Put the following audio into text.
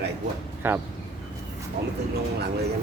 ไหล่พวด ครับ อ๋อมันตึงลงหลังเลยใช่ไหม